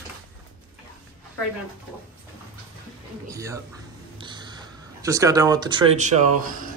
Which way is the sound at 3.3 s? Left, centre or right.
Centre.